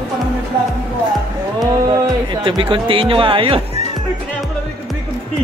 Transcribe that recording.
Oy, To be continue nga yun. Kaya mo na.